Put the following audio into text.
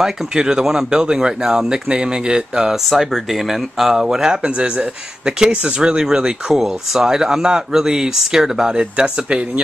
My computer, the one I'm building right now, I'm nicknaming it Cyberdemon. What happens is the case is really, really cool, so I'm not really scared about it dissipating.